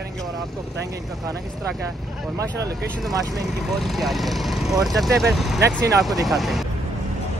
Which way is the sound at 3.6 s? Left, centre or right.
Centre.